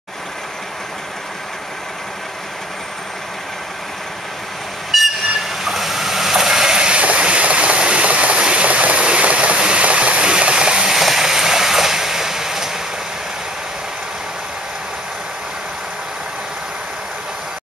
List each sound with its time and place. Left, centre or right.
4.9 s train: centre
7.0 s a sound: right
11.0 s train: centre